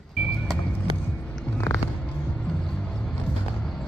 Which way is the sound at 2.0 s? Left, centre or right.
Centre.